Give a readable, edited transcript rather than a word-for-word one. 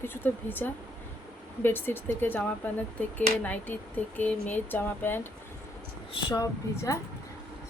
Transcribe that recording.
কিছু তো ভিজা, বেডশিট থেকে, জামা প্যান্টের থেকে, নাইটির থেকে, মেয়ের জামা প্যান্ট সব ভিজা।